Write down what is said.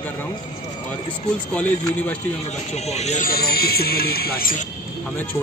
कर रहा हूँ और schools, college, university में मैं बच्चों को अवेयर कर रहा हूँ कि single use plastic हमें छोड़।